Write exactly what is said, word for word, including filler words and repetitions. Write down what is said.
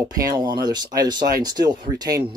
Panel on other, either side and still retain.